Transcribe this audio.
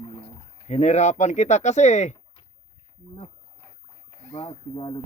Hinirapan kita kasi. No. Ba, Tagalog.